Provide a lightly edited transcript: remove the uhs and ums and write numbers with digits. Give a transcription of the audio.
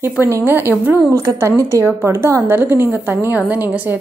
இப்போ நீங்கள் எவ்வளோ உங்களுக்கு தண்ணி தேவைப்படுதோ அந்தளவுக்கு நீங்கள் தண்ணியை வந்து நீங்கள் சேர்த்து.